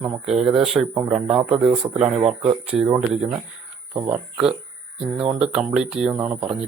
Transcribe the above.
നമുക്ക് ഏകദേശം ഇപ്പം രണ്ടാമത്തെ ദിവസത്തിലാണ് ഈ വർക്ക് ചെയ്തുകൊണ്ടിരിക്കുന്നത്. അപ്പം വർക്ക് ഇന്നുകൊണ്ട് കംപ്ലീറ്റ് ചെയ്യുമെന്നാണ് പറഞ്ഞിരിക്കുന്നത്.